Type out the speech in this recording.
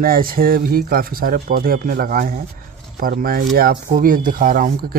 मैंने ऐसे भी काफ़ी सारे पौधे अपने लगाए हैं, पर मैं ये आपको भी एक दिखा रहा हूँ कि।